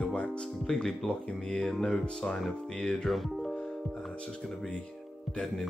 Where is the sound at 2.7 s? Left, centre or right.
Left.